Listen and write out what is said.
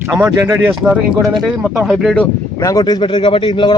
Amount generate చేస్తున్నారు. ఇంకోటి ఏంటంటే ఇది మొత్తం hybrid mango trees పెట్టారు కాబట్టి ఇందులో కూడా.